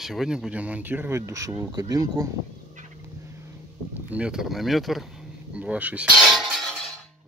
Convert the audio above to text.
Сегодня будем монтировать душевую кабинку метр на метр, 2,60.